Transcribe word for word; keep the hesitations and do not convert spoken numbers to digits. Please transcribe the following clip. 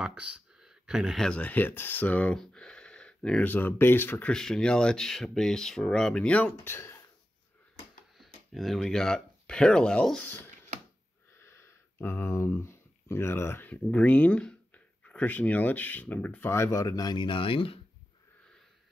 Box kind of has a hit. So there's a base for Christian Yelich, a base for Robin Yount. And then we got parallels. Um, we got a green for Christian Yelich, numbered five out of ninety-nine.